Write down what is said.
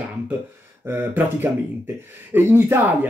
Jump, praticamente. E in Italia